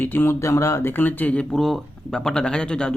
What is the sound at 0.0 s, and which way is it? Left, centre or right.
Speech, left.